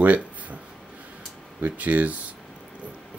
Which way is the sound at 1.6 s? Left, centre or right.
Right.